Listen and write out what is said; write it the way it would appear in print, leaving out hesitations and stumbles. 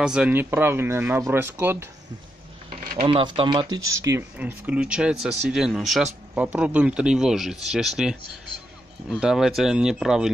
Раза неправильно набрать код, он автоматически включается сирену. Сейчас попробуем тревожить. Если давайте неправильно.